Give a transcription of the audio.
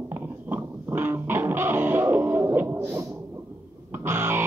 (no speech)